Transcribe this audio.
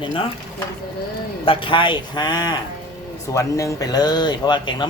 เนี่ยเนาะ เครื่องใส่เลย ตะไคร้ค่ะ สวนหนึ่งไปเลย เพราะว่าแกงหน่อ